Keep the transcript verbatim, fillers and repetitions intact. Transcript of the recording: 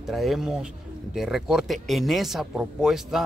Traemos de recorte en esa propuesta.